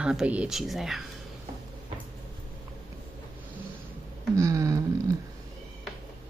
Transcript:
यहाँ पे ये चीज़ें।